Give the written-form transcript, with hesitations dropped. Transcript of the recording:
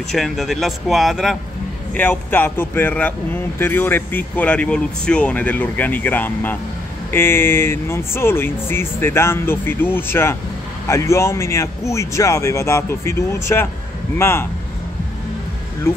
Vicenda della squadra e ha optato per un'ulteriore piccola rivoluzione dell'organigramma e non solo insiste dando fiducia agli uomini a cui già aveva dato fiducia, ma